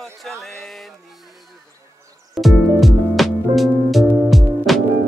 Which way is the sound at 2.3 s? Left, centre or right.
Centre.